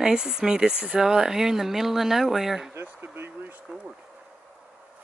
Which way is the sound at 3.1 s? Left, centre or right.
Right.